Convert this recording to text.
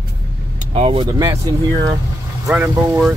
With the mats in here, running board.